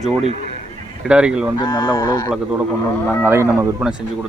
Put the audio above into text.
ஜோடி கிடாரிகள் வந்து நல்ல உழவு பழக்கத்தோடு கொண்டு வந்தாங்க. அதையும் நம்ம விற்பனை செஞ்சு கொடுத்தோம்.